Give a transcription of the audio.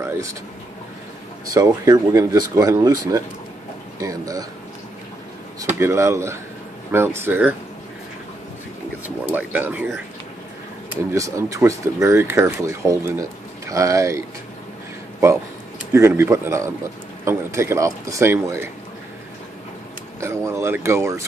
So here we're going to just go ahead and loosen it, and so get it out of the mounts there. If you can get some more light down here, and just untwist it very carefully, holding it tight. Well, you're going to be putting it on, but I'm going to take it off the same way. I don't want to let it go or it's